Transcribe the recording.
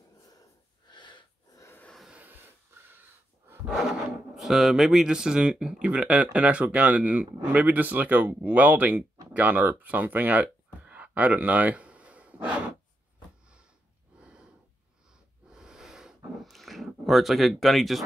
So maybe this isn't even an actual gun, and maybe this is like a welding gun or something. I don't know. Or it's like a gun he just